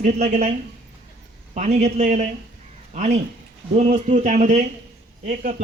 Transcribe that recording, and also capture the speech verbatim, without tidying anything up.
घेतला गेला आहे, पाणी घेतलं गेलं आहे आणि दोन वस्तू त्यामध्ये एक.